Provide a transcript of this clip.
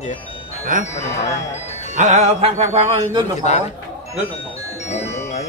Hả? Khoan, ngưng đồng hồ. Ngưng đồng hồ.